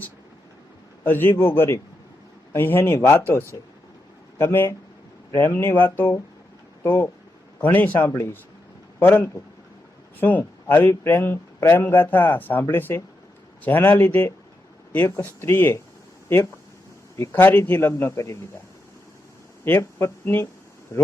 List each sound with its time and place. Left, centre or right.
1.0 s speech: left
7.9 s a man's voice: left
10.7 s speech: left
17.2 s speech: left
19.6 s speech: left